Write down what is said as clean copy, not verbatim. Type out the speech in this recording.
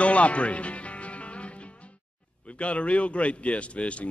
Ole Opry. We've got a real great guest visiting.